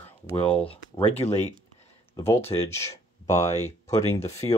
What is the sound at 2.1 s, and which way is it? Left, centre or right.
Speech, centre.